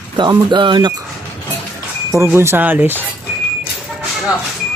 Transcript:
Kamag-anak. Puro Gonzales.